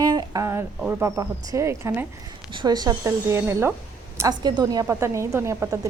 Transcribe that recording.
আর ওর বাবা হচ্ছে এখানে সরিষার তেল দিয়ে নিল। আজকে ধনিয়া পাতা নেই, ধনিয়া পাতা।